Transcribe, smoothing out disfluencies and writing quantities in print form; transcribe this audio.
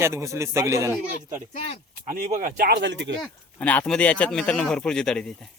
त्यात घुसली सगळी जण. आणि हे बघा, चार झाले तिकडे. आणि आतमध्ये याच्यात मित्रांनो भरपूर जिताडे तिथे.